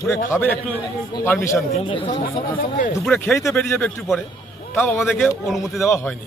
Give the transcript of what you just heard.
দুপুরে খাবে একটু পারমিশন দিই, দুপুরে খেয়েই তো বেরিয়ে যাবে একটু পরে, তাও আমাদেরকে অনুমতি দেওয়া হয়নি।